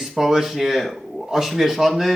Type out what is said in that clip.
Społecznie ośmieszony.